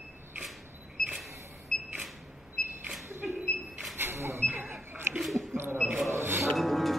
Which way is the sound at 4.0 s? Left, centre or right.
Right.